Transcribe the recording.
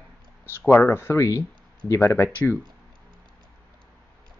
Square root of 3 divided by 2.